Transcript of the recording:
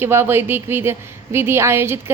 किंवा वैदिक विधी आयोजित.